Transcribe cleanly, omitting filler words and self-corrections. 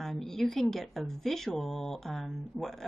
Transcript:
You can get a visual,